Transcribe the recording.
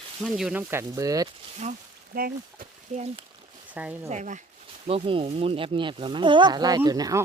มันอยู่นำกันเบิด เอาแบ่งเปลี่ยน ใส่เลย ใส่ปะ บ่ฮู้ มุนแอบแงบแล้วมั้ง เออ ขาลายตัวนี้ เอา